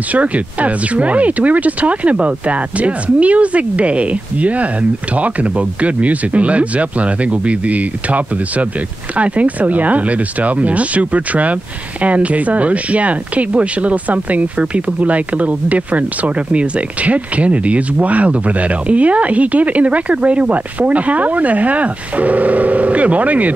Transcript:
Circuit this morning. That's right. We were just talking about that. Yeah. It's Music Day. Yeah, and talking about good music, Led Zeppelin, I think, will be the top of the subject. I think so, yeah. Their latest album, there's Supertramp, and Kate Bush. Yeah, Kate Bush, a little something for people who like a little different sort of music. Ted Kennedy is wild over that album. Yeah, he gave it in the Record Raider, what, 4.5? 4.5. Good morning.